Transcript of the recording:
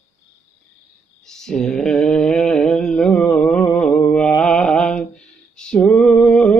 Selua.